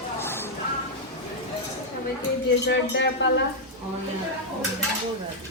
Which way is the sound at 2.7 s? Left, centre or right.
Left.